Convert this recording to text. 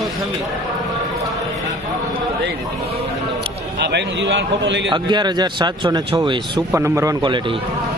11,726, super number 1 quality.